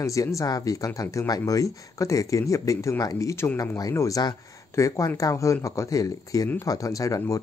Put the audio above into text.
Đang diễn ra vì căng thẳng thương mại mới có thể khiến hiệp định thương mại Mỹ-Trung năm ngoái nổ ra, thuế quan cao hơn hoặc có thể khiến thỏa thuận giai đoạn 1.